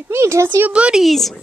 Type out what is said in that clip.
You test your buddies.